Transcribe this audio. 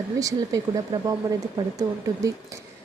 అన్వేషణలపై కూడా ప్రభావం అనేది పడుతూ ఉంటుంది.